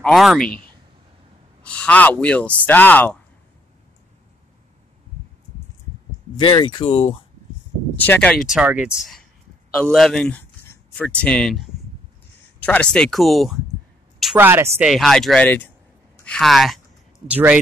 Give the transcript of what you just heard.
Army Hot Wheels style. Very cool. Check out your targets. 11 for 10. Try to stay cool. Try to stay hydrated. Hydrated.